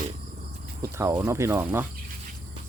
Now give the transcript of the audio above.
ผู้เฒ่าเนาะพี่น้องเนาะ